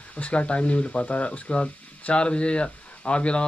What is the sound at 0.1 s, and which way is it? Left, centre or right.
Speech, left.